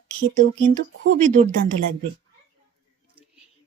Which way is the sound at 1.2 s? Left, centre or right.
Centre.